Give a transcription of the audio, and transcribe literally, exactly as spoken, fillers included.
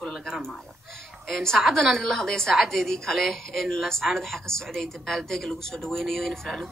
La garan maayo. Saacadan aan idinla hadlaya, saacadeedii kale, Laascaanood waxaa ka socday dabaaldeg lagu soo dhaweynayo in.